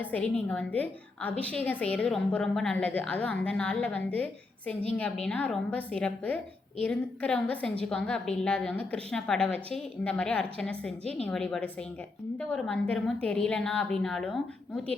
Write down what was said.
சரி, நீங்கள் வந்து அபிஷேகம் செய்கிறது ரொம்ப ரொம்ப நல்லது. அதுவும் அந்த நாளில் வந்து செஞ்சீங்க அப்படின்னா ரொம்ப சிறப்பு. இருக்கிறவங்க செஞ்சுக்கோங்க, அப்படி இல்லாதவங்க கிருஷ்ண படம் வச்சு இந்த மாதிரி அர்ச்சனை செஞ்சு நீங்கள் வழிபாடு செய்யுங்க. எந்த ஒரு மந்திரமும் தெரியலனா அப்படின்னாலும் 108.